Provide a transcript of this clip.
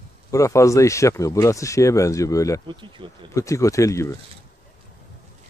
Bura fazla iş yapmıyor. Burası şeye benziyor böyle. Butik otel. Butik otel gibi.